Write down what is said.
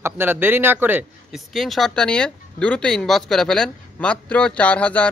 আপনারা দেরি না করে স্ক্রিনশটটা নিয়ে দ্রুত ইনবক্স করে ফেলেন। মাত্র 4000।